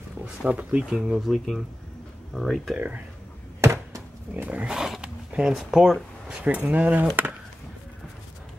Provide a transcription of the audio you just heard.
It will stop leaking. It was leaking right there. Get our pan support, straighten that out.